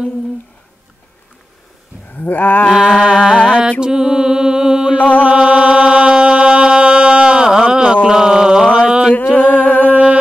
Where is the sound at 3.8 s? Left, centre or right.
Centre.